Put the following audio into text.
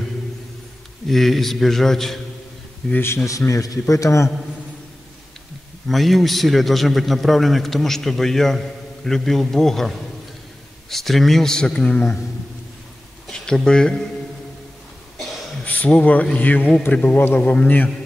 И избежать вечной смерти. И поэтому мои усилия должны быть направлены к тому, чтобы я любил Бога, стремился к Нему, чтобы Слово Его пребывало во мне.